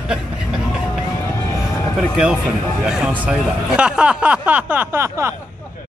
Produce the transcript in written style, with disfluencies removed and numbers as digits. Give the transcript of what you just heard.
I've got a girlfriend, Robbie. I can't say that.